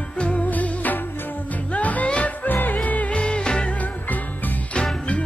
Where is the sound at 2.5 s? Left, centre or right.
Left.